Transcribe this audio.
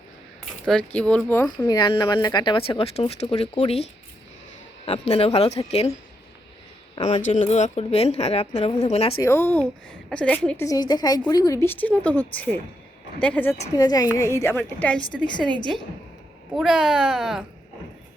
তো আর কি বলবো, আমি রান্না বান্না কাটা বাছা কষ্ট মষ্ট করে করি। আপনারা ভালো থাকেন, আমার জন্য দোয়া করবেন, আর আপনারা ভালো থাকবেন। আজকে ও আচ্ছা দেখেন একটা জিনিস দেখাই, গুড়ি গুড়ি বৃষ্টির মতো হচ্ছে, দেখা যাচ্ছে কিনা জানি না। এই আমার টাইলসটা দেখছেন, এই যে পুরা।